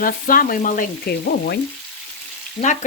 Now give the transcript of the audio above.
На самий маленький вогонь.